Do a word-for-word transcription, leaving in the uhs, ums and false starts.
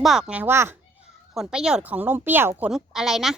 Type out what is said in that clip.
บอกไงว่า ผลประโยชน์ของนมเปรี้ยวผลอะไรนะ